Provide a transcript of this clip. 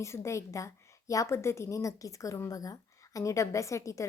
सुद्धा एकदा या पद्धतीने नक्कीच करून बघा आणि डब्यासाठी तर.